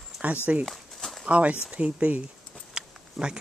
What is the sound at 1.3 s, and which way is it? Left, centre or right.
Speech, right.